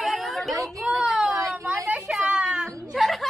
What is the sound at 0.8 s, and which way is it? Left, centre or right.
Child singing, centre.